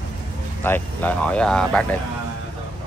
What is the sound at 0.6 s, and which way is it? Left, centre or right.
A man's voice, centre.